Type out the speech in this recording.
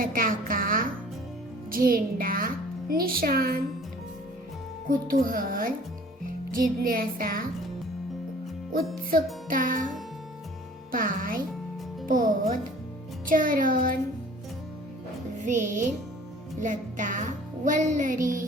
पताका, झेंडा, निशान. कुतूहल, जिज्ञासा, उत्सुकता. पाय, पद, चरण. वेल, लता, वल्लरी.